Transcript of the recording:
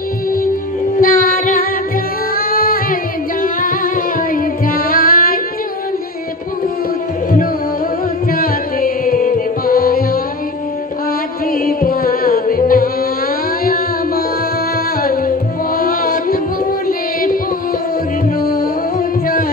তারা যায় যায় যায় চলে পূর্ণ চাঁদের মায়ায়, আজি ভাবনায় আমার পথ ভুলে পূর্ণ।